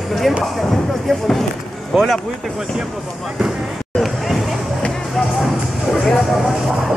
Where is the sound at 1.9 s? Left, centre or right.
Centre.